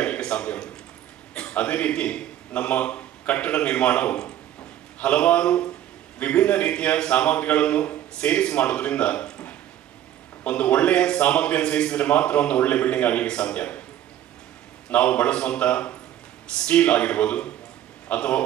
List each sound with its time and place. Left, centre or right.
0.0 s a sound: centre
1.3 s a man's voice: centre
14.9 s a man's voice: left